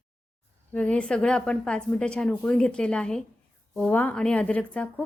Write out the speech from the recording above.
हे सगळं आपण 5 मिनटं छान उकळून घेतलेलं आहे. ओवा आणि अद्रकचा खूप.